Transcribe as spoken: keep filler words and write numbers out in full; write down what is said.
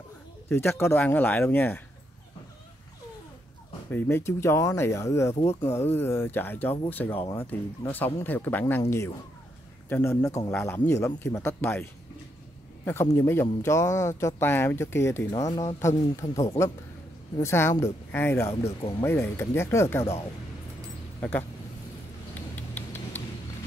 Chưa chắc có đồ ăn ở lại đâu nha. Vì mấy chú chó này ở Phú Quốc, ở trại chó Phú Quốc Sài Gòn đó, thì nó sống theo cái bản năng nhiều, cho nên nó còn lạ lẫm nhiều lắm khi mà tách bầy. Nó không như mấy dòng chó chó ta với chó kia thì nó nó thân thân thuộc lắm, nó xa không được, ai rờ không được, còn mấy này cảnh giác rất là cao độ. Đó.